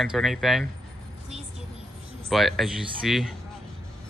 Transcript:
Or anything. But as you see,